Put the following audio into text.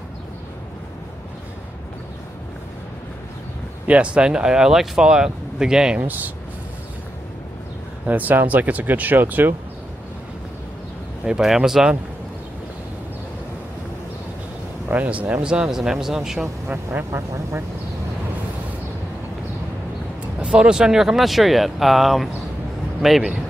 Yes, I liked Fallout the games. And it sounds like it's a good show too. Made by Amazon. Right? Is it Amazon? Is it an Amazon show? Photos from New York, I'm not sure yet. Maybe.